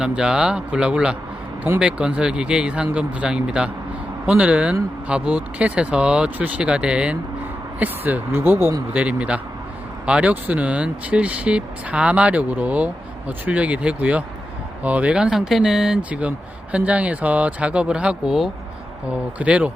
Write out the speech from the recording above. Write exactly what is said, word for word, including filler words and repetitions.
남자 굴라굴라 동백건설기계 이상근 부장입니다. 오늘은 바부캣에서 출시가 된 에스 육오공 모델입니다. 마력수는 칠십사 마력으로 출력이 되고요. 어, 외관 상태는 지금 현장에서 작업을 하고 어, 그대로.